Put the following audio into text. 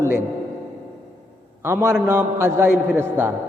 বললেন, আমার নাম আজরাইল ফেরেশতা।